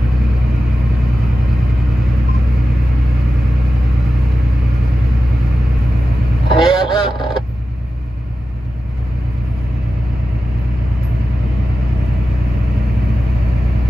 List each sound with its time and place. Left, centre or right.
6.5 s fowl: centre